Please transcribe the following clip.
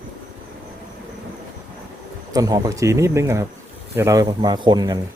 ต้นหอมผักชีนิดนึงนะครับ เดี๋ยวเรามาคนกัน